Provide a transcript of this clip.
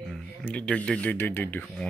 Duh.